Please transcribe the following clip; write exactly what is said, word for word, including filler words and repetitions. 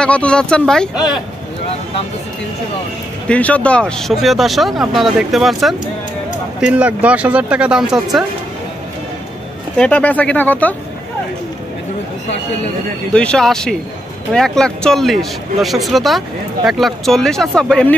কত যাচ্ছেন ভাই? তিনশো দশ। সুপ্রিয় দর্শক আপনারা দেখতে পাচ্ছেন তিন লাখ দশ হাজার টাকা দাম চাচ্ছে। এটা বেচা কিনা কত? দুইশো আশি, মানে এক লাখ চল্লিশ। দর্শক শ্রোতা এক লাখ চল্লিশ। আচ্ছা এমনি।